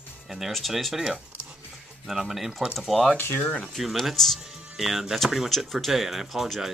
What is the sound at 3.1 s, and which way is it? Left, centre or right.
Speech, left.